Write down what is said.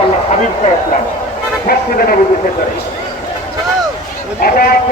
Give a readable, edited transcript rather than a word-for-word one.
আল্লাহ হাবিব সাল্লাল্লাহু মসজিদে নববীর ভেতরে।